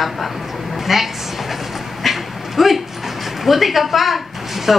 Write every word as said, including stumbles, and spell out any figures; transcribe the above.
Next. Uy! Buti ka pa! Ito.